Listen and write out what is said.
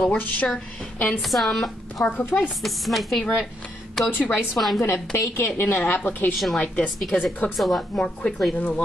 Worcestershire, and some par-cooked rice. This is my favorite go-to rice when I'm going to bake it in an application like this because it cooks a lot more quickly than the